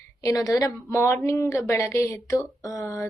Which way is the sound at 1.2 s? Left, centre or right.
Left.